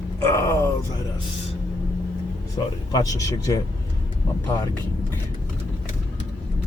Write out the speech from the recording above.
O, zaraz. Sorry, patrzę się, gdzie mam parking.